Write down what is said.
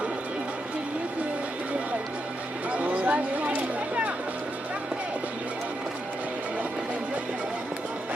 C'est mieux que.